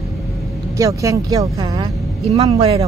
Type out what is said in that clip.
เกี่ยวแข้งเกี่ยวขา อีมัมบ่ได้ดอก